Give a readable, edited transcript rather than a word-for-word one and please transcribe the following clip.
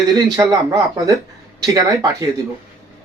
দিলে ইনশাল্লাহ আমরা আপনাদের ঠিকানায় পাঠিয়ে দিব।